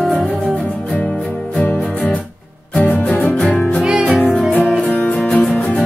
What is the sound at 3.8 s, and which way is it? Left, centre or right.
Music, centre.